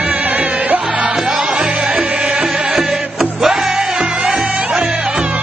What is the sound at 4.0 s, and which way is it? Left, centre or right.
Music, right.